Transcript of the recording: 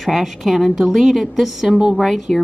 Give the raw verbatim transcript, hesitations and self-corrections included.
Trash can and delete it. This symbol right here.